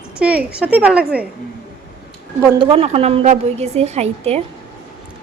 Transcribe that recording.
ঠিক, সত্যি ভালো লাগছে। বন্ধুগণ, এখন আমরা বই গেছি খাইতে।